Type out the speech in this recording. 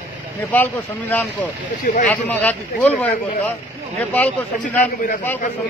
नेपालको संविधानको आत्मघाती गोल भएको छ। नेपालको संविधान।